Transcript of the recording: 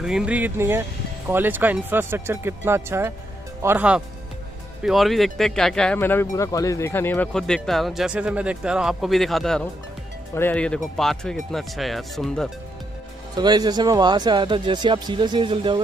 Greenery कितनी है, college का इंफ्रास्ट्रक्चर कितना अच्छा है। और हाँ और भी देखते हैं क्या क्या है। मैंने अभी पूरा कॉलेज देखा नहीं है, मैं खुद देखता आ रहा हूँ, जैसे जैसे मैं देखता आ रहा हूँ आपको भी दिखाता आ रहा हूँ। बड़े यार ये देखो पाथवे कितना अच्छा है यार, सुंदर। तो गाइस जैसे मैं वहाँ से आया था, जैसे आप सीधे सीधे चलते आओगे।